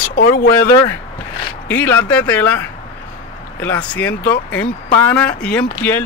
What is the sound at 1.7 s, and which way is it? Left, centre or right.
Speech, centre.